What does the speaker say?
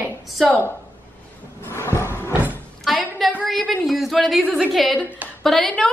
So I've never even used one of these as a kid, but I didn't know